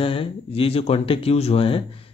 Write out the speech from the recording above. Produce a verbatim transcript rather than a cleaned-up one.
है। ये जो कॉन्टेक्ट यूज हुआ है।